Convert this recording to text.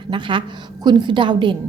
นะคะ คุณคือดาวเด่น